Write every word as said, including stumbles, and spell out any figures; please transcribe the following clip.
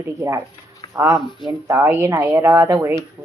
விடுகிறாள். ஆம், என் தாயின் அயராத உழைப்பு.